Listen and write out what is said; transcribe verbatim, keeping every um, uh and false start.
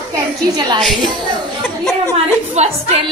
कैंची चला रही है। ये हमारी फर्स्ट।